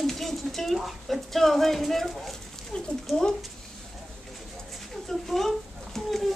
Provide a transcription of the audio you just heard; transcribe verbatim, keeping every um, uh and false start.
Two, two, two, hanging out. What's up, bub? What's up, bub?